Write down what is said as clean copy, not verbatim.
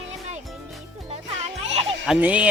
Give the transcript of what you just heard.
ไหนมันดีสุดแล้วทางไหน อันนี้